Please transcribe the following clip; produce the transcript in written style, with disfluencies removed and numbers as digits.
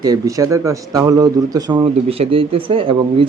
Visa দেয় তাহলেও দ্রুত সময়ের মধ্যে ভিসা দিয়ে দিতেছে এবং।